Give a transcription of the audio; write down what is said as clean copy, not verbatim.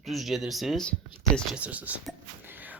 Düz gedirsiniz, tez keçirsiniz.